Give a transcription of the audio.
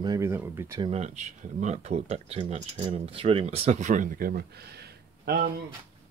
Maybe that would be too much. It might pull it back too much. And I'm threading myself around the camera.